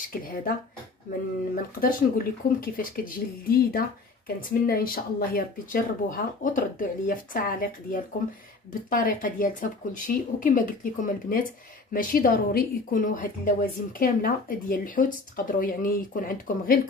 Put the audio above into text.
الشكل هذا. ما نقدرش نقول لكم كيفاش كتجي لذيذة. كنتمنى ان شاء الله يا ربي تجربوها وتردوا عليا في التعاليق ديالكم بالطريقة ديالتها بكل شيء. وكما قلت لكم البنات ماشي ضروري يكونوا هاد اللوازم كاملة ديال الحوت، تقدروا يعني يكون عندكم غير.